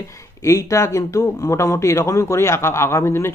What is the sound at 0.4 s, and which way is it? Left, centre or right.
Speech, left.